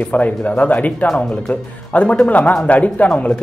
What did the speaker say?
Differ ஆயிருக்குது, அதாவது addict ஆனவங்களுக்கு. அது மட்டும் இல்லாமல் அந்த அடிக்ட் ஆனவங்களுக்கு.